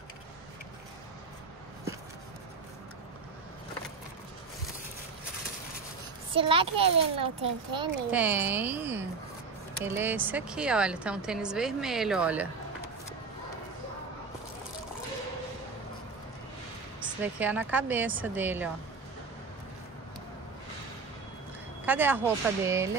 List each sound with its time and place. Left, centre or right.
6.3 s a child's voice: centre
8.1 s a woman's voice: centre
17.2 s a woman's voice: centre
21.8 s a child's voice: centre